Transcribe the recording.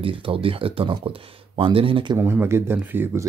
توضيح التناقض. وعندنا هنا كلمة مهمة جدا في جزء.